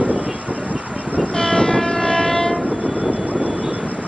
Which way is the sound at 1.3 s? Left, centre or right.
Left.